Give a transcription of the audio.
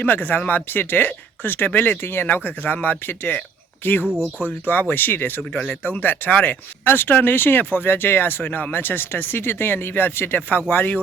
မှတ်ကစားသမားဖြစ်တဲ့ Crystal Palace တင်းရဲ့နောက်ခံကစားသမားဖြစ်တဲ့ဂီဟူကိုခေါ်ယူသွားဖွယ်ရှိတယ်ဆိုပြီးတော့လည်းသုံးသပ်ထားတယ်။ Astra Nation ရဲ့ဖော်ပြချက်အရဆိုရင်တော့ Manchester City တင်းရဲ့နည်းပြဖြစ်တဲ့ Pep Guardiola